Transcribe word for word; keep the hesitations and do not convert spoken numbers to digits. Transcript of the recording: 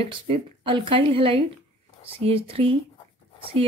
With alkyl halide C H three C.